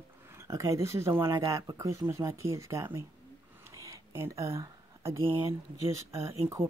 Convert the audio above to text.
Okay, this is the one I got for Christmas. My kids got me. And again, just incorporate.